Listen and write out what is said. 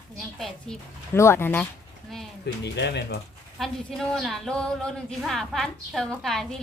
ยัง80 ลวดหั่นนะ แม่น ขึ้นอีกได้แม่นบ่ คันอยู่ที่โน่นน่ะโลหนึ่ง15,000เธอมาขายที่